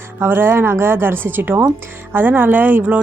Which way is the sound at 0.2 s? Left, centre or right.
Right.